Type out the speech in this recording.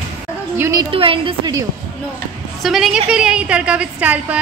You need to end this video. No. So मिलेंगे फिर यहीं तड़का विद स्टाइल पर।